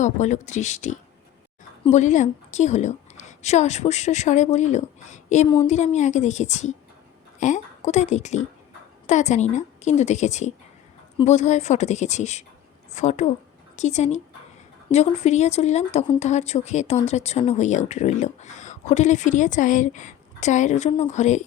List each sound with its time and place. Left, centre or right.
0.0 s speech: left